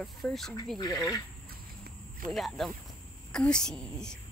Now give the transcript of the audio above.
First video, we got them goosies.